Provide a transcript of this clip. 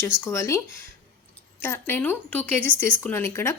చేసుకోవాలి. నేను 2 kgs తీసుకున్నాను ఇక్కడ.